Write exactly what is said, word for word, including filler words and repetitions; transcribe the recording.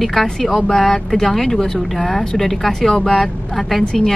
Dikasih obat kejangnya juga sudah, sudah dikasih obat tensinya.